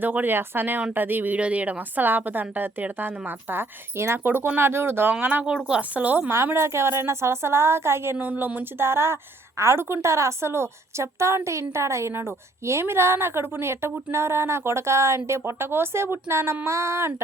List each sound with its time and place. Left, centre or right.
0.0 s a woman's voice: right
5.6 s a woman's voice: centre
6.0 s speech: right
6.3 s a woman's voice: right
8.2 s speech: right
8.8 s a woman's voice: right